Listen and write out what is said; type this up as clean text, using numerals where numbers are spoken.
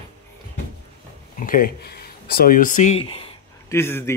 Okay, so you see, this is the